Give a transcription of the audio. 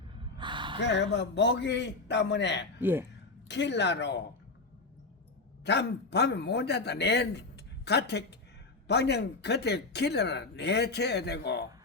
그래 뭐 모기 때문에 예. 킬라로 잠 밤에 못 잤다. 내 같이 방향 그때 킬라를 내쳐야 되고.